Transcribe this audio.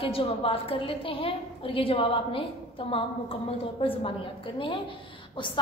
के जवाब कर लेते हैं और ये जवाब आपने तमाम मुकम्मल तौर पर ज़ुबानी याद करने हैं।